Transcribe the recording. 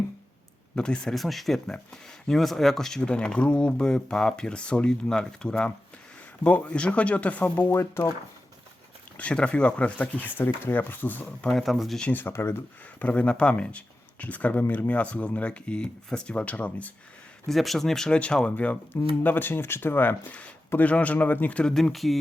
Do tej serii są świetne. Nie mówiąc o jakości wydania, gruby papier, solidna lektura. Bo jeżeli chodzi o te fabuły, to tu się trafiły akurat takie historie, które ja po prostu pamiętam z dzieciństwa, prawie, prawie na pamięć. Czyli Skarby Mirmija, Cudowny Lek i Festiwal Czarownic. Więc ja przez nie przeleciałem, ja nawet się nie wczytywałem. Podejrzewam, że nawet niektóre dymki.